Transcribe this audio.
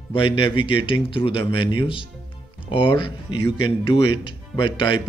by navigating through the menus, or you can do it by typing.